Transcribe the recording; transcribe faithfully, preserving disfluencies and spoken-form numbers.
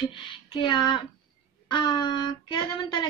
Kaya, ah, uh, kaya naman talaga.